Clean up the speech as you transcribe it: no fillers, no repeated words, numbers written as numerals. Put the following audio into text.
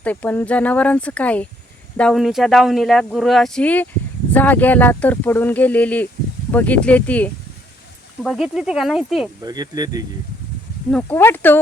पण जनावरांचं काय, दावणीच्या दावणीला गुरं अशी जाग्याला तरपडून गेलेली बघितली ती, बघितली ती का नाही ती? बघितले ती की. नको वाटतं.